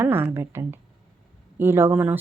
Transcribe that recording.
నానబెట్టండి. ఈలోగా మనం.